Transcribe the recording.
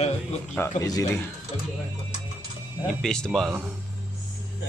Tak, beza dia. Nipis tebal.